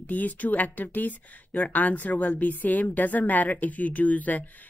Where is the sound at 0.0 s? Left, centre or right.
Left.